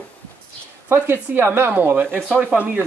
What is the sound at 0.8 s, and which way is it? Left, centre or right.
Speech, right.